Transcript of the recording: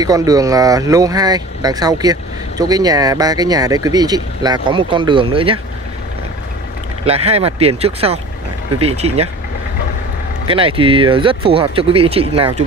Cái con đường lô 2 đằng sau kia, chỗ cái nhà, ba cái nhà đấy quý vị anh chị, là có một con đường nữa nhé, là hai mặt tiền trước sau quý vị anh chị nhé. Cái này thì rất phù hợp cho quý vị anh chị nào chúng.